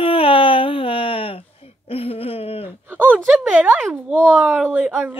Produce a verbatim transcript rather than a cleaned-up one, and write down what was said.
Oh, Tinman, I really, I